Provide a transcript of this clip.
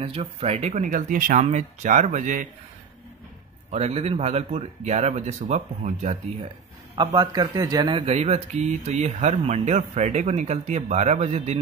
जो फ्राइडे को निकलती है शाम में 4 बजे और अगले दिन भागलपुर 11 बजे सुबह पहुंच जाती है। अब बात करते हैं जयनगर गरीब रथ की, तो ये हर मंडे और फ्राइडे को निकलती है 12 बजे दिन।